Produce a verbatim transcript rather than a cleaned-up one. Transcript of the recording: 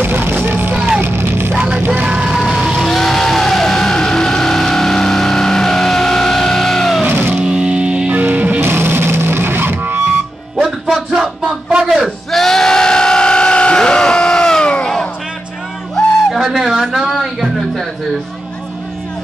What the fuck's up, motherfuckers? Yeah! Yeah! Goddamn, I know I ain't got no tattoos.